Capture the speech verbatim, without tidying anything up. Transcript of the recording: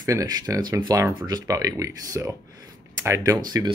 Finished, and it's been flowering for just about eight weeks. So I don't see this.